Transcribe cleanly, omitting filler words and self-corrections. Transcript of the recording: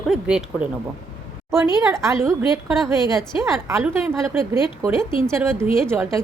করে গ্রেট করে নেবো। পনির আর আলু গ্রেট করা হয়ে গেছে। আর আলুটা আমি ভালো করে গ্রেট করে 3-4 বার ধুয়ে জলটা।